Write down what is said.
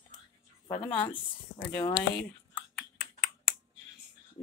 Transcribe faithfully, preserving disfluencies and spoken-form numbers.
For the month, we're doing.